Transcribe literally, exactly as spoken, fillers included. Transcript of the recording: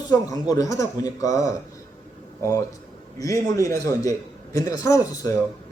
성 광고를 하다 보니까 어, 유해물로 인해서 이제 밴드가 사라졌었어요.